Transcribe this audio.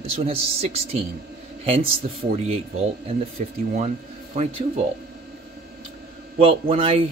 This one has 16, hence the 48 volt and the 51.2 volt. Well, when I